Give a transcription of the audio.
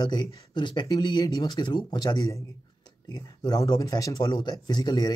गए तो रिस्पेक्टिवली ये डीमक्स के थ्रू पहुंचा दिए जाएंगे, ठीक है। तो round robin fashion follow होता है, फिजिकल लेयर है।